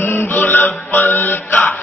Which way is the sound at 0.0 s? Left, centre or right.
Left.